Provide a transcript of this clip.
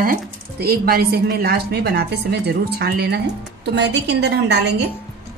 है। तो एक बार इसे हमें लास्ट में बनाते समय जरूर छान लेना है। तो मैदे के अंदर हम डालेंगे।